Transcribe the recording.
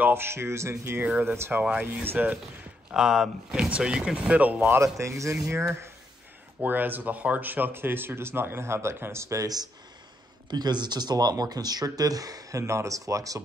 Golf shoes in here. That's how I use it. And so you can fit a lot of things in here, whereas with a hard shell case, you're just not gonna have that kind of space because it's just a lot more constricted and not as flexible.